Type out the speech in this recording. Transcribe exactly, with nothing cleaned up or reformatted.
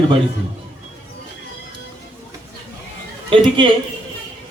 বাড়িতে। এদিকে।